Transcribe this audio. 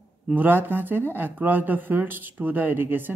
मुराद कहाँ से है? Across the fields to the irrigation.